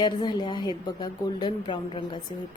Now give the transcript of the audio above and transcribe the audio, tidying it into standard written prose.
तयार झाले आहेत बघा, गोल्डन ब्राऊन रंगाचे.